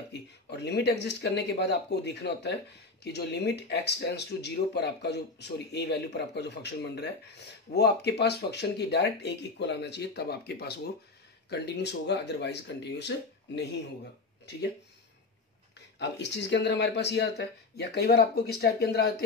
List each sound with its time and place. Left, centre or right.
0.5 s speech: left
16.0 s speech: left